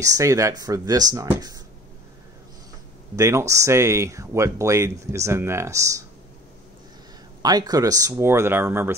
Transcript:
Say that for this knife. They don't say what blade is in this. I could have swore that I remember